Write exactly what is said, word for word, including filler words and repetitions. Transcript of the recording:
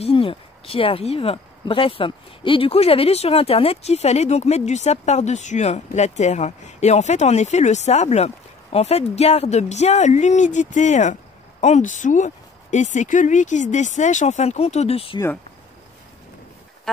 Vignes qui arrivent. Bref. Et du coup, j'avais lu sur internet qu'il fallait donc mettre du sable par-dessus hein, la terre. Et en fait, en effet, le sable, en fait, garde bien l'humidité en dessous. Et c'est que lui qui se dessèche en fin de compte au-dessus.